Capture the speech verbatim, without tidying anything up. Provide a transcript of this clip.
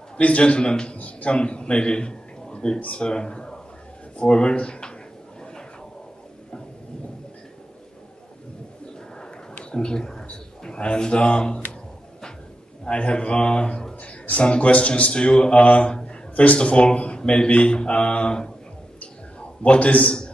Please, gentlemen, come maybe a bit uh, forward. Thank you. And um, I have uh, some questions to you. Uh, first of all, maybe uh, what is